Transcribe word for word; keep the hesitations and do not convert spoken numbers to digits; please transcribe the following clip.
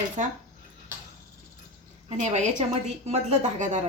आणि हे बघा, याच्यामध्ये मधलं धागा धरा.